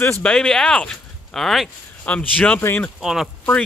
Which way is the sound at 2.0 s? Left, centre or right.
Left.